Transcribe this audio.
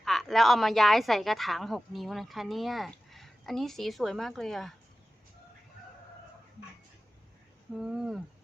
แล้วเอามาย้ายใส่กระถาง6 นิ้วนะคะเนี่ย อันนี้สีสวยมากเลยอ่ะ